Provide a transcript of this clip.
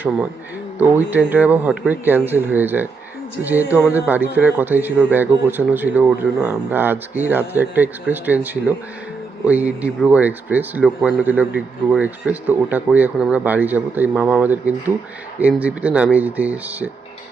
সময়। তো ওই ট্রেনটা আবার হট করে ক্যান্সেল হয়ে যায়। তো যেহেতু আমাদের বাড়ি ফেরার কথাই ছিল, ব্যাগও গোছানো ছিল, ওর জন্য আমরা আজকেই রাত্রে একটা এক্সপ্রেস ট্রেন ছিল, ওই ডিব্রুগড় এক্সপ্রেস, লোকমান্য তিলক ডিব্রুগড় এক্সপ্রেস, তো ওটা করে এখন আমরা বাড়ি যাব। তাই মামা আমাদের কিন্তু এনজেপিতে নামিয়ে দিতে এসছে।